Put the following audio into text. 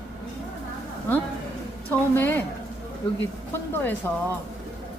어? 처음에 여기 콘도에서.